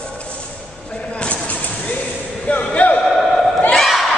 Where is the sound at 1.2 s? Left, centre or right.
Left.